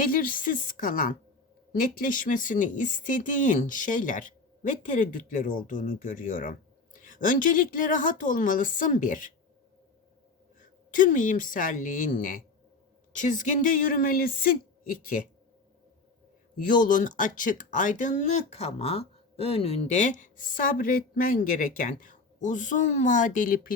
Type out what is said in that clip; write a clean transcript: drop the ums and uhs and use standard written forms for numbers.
Belirsiz kalan, netleşmesini istediğin şeyler ve tereddütler olduğunu görüyorum. Öncelikle rahat olmalısın bir. Tüm iyimserliğinle çizginde yürümelisin iki. Yolun açık, aydınlık ama önünde sabretmen gereken uzun vadeli.